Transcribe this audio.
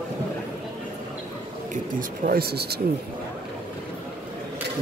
Get these prices too.